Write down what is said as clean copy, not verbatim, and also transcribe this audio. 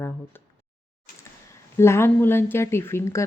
आहोत. लहान मुलांच्या टिफिन.